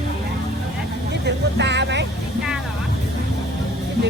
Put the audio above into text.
คิดถึงคุณตาไหม ตาเหรอ คิดถึง